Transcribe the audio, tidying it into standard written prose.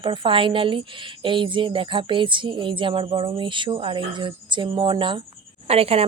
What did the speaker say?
তারপর ফাইনালি এই যে দেখা পেয়েছি, এই যে আমার বড় মেশো আর এই যে হচ্ছে মনা। আর এখানে।